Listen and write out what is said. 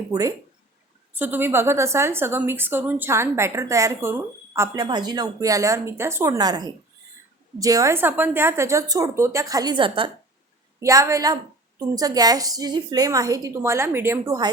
पुढे. सो तुम्ही बघत असाल, सगळं मिक्स करून छान बॅटर तयार करून आपल्या भाजीला उकळी आल्यावर मी त्या सोडणार आहे. जेव्हाच आपण त्या त्याच्यात सोडतो, त्या खाली जातात. यावेळेला तुमचं गॅसची जी फ्लेम आहे ती तुम्हाला मीडियम टू High.